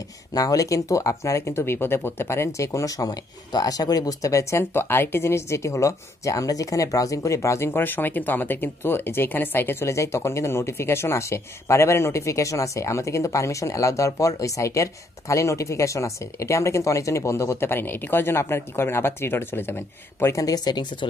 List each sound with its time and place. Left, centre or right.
0.3 s speech: left
3.1 s speech: left